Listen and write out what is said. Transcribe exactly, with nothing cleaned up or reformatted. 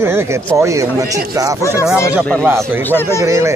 Guardiagrele che poi è una città, forse ne avevamo già parlato, che Guardiagrele.